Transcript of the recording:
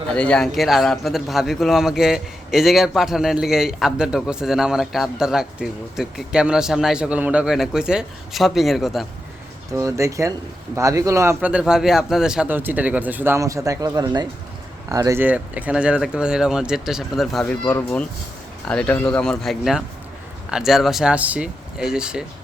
আর এই যে আঙ্কেল আর আপনাদের ভাবিগুলো আমাকে এই জায়গায় পাঠানোর লিগে আবদারটা করছে যে আমার একটা আবদার রাখতে হইব। তো ক্যামেরার সামনে আইসা সকল মোটা করে না, কইছে শপিংয়ের কথা। তো দেখেন ভাবিগুলো আপনাদের ভাবি আপনাদের সাথেও চিটারি করছে, শুধু আমার সাথে একলা করে নাই। আর এই যে এখানে যারা দেখতে পাচ্ছেন এটা আমার জেঠটা, আপনাদের ভাবির বড় বোন, আর এটা হলো আমার ভাগনা। আর যার বাসায় আসছি এই যে সে।